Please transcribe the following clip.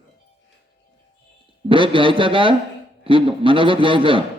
Break घ्यायचा का की मनोगत घ्यायचं?